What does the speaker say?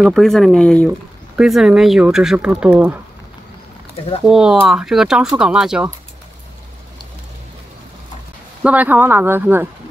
这个杯子里面也有，杯子里面有，只是不多。哇，这个樟树港辣椒，老板，你看我拿着可能。